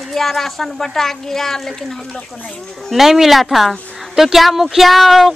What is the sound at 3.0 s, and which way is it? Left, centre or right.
Speech, centre.